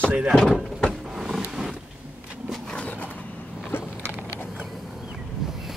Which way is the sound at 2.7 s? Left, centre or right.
Left.